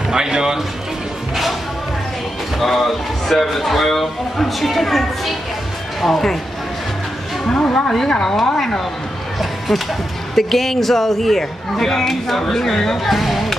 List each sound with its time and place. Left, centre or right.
0.1 s speech: right
2.6 s a man's voice: centre
7.4 s a woman's voice: left
10.3 s a man's voice: centre